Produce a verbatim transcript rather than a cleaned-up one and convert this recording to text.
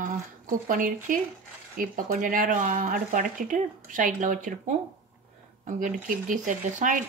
Cook பண்ணிருச்சு. இப்போ கொஞ்ச நேரம் அடுப்பு அடைச்சிட்டு சைடில் வச்சுருப்போம். I'm going to keep this at the side.